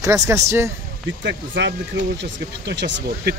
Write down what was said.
Краска sichi? Bitta задний крыло chasiga пятно chasi bor.